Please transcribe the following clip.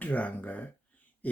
திட்டுறாங்க.